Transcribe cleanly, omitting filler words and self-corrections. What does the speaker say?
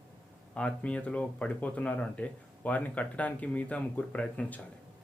ఆత్మీయతలో పడిపోతున్నారు అంటే వారిని కట్టడానికి మిగతా ముగ్గురు ప్రయత్నించాలి.